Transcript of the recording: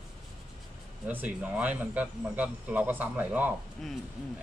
เนื้อสีน้อยมันก็เราก็ซ้ำหลายรอบ อืมอืม